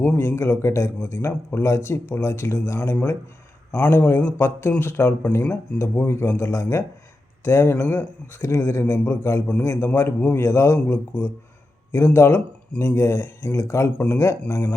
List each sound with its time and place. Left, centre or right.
0.0 s speech: left
0.3 s speech: left